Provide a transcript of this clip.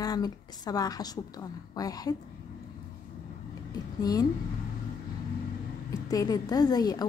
نعمل السبعة حشو بتوعنا. 1، 2، التالت ده زي.